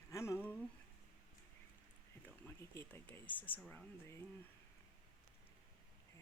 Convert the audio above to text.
Amo. Ito, makikita guys sa surrounding.